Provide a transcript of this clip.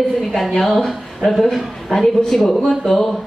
했으니까요. 여러분 많이 보시고 응원도.